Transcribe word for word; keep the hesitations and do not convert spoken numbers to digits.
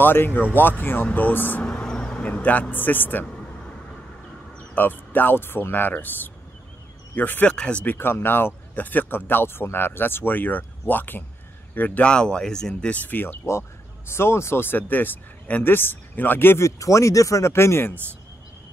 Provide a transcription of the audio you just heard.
You're walking on those in that system of doubtful matters. Your fiqh has become now the fiqh of doubtful matters. That's where you're walking. Your da'wah is in this field. Well, so-and-so said this, and this, you know, I gave you twenty different opinions.